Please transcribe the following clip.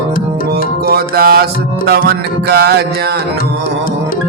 मोको दास तवन का जानो।